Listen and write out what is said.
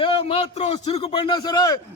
ఏ మాత్రం చిరుకు పడినా సరే.